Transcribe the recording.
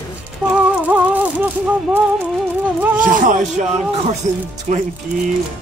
Zsa Zsa Gordon Twinkie.